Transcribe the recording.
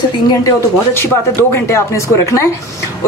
से 3 घंटे हो तो बहुत अच्छी बात है, 2 घंटे आपने इसको रखना है।